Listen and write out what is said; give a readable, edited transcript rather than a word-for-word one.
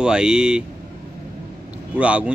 ভাই, পুরো আগুন।